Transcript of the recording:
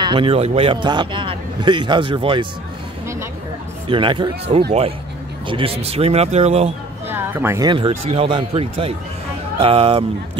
When you're like way up top? Oh my God. How's your voice? My neck hurts. Your neck hurts? Oh boy. Did you do some screaming up there a little? Yeah. My hand hurts. You held on pretty tight.